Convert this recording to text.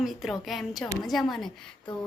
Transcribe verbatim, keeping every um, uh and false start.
મિત્રો, કેમ છો? મજામાં ને? તો.